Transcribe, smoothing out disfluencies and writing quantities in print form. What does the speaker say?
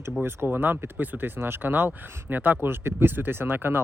Обов'язково нам, підписуйтесь на наш канал, також підписуйтеся на канал.